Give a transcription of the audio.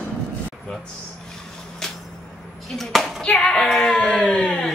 That's... Yeah! Hey!